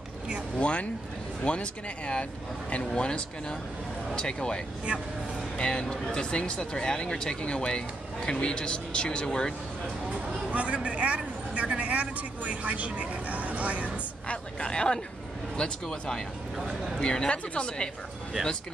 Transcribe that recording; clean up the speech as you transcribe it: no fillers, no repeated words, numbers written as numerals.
Yeah. One is going to add and one is going to take away. Yep. And the things that they're adding or taking away, can we just choose a word? Well, they're going to add and take away hydrogen ions. I like ion. Let's go with ion. We are now That's what's on the paper. Yeah. Let's going